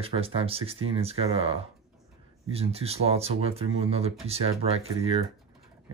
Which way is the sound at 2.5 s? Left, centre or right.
Right.